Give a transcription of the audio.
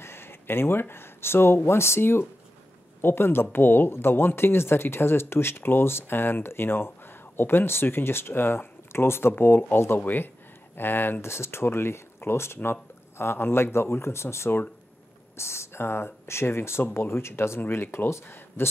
anywhere. So once you open the bowl, the one thing is that it has a twist close and, you know, open, so you can just close the bowl all the way, and this is totally closed, not unlike the Wilkinson Sword shaving soap bowl, which doesn't really close. This